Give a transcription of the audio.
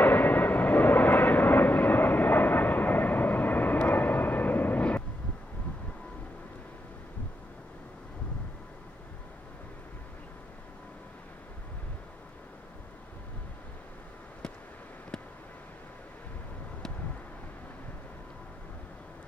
(no speech)